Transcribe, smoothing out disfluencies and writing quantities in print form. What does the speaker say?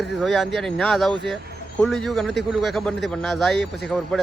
જોયા અંધિયાની ન્યા જવું છે. ખુલ્લી ગયું કે નથી ખુલ્લું કઈ ખબર નથી, પણ ના જાય પછી ખબર પડે.